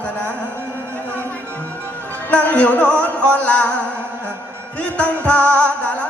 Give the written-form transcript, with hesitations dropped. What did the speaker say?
สนา นั่งหิวนอนอ่อนลา คือตั้งทาดารา